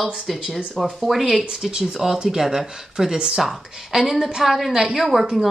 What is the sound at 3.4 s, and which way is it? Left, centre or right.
A woman's voice, centre.